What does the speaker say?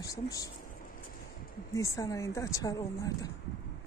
Başlamış. Nisan ayında açar onlar da.